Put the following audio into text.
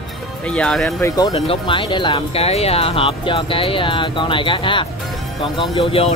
Bây giờ thì anh Phi cố định góc máy để làm cái hộp cho cái con này cái ha. Còn con vô vô.